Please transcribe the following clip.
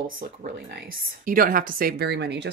Look really nice. You don't have to save very many, just